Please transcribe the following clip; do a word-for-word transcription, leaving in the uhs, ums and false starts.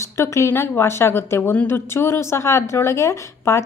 ಅಷ್ಟು ಕ್ಲೀನಾಗಿ ವಾಶ್ ಆಗುತ್ತೆ. ಒಂದು ಚೂರು ಸಹ ಅದರೊಳಗೆ. ಪಾಚಿ.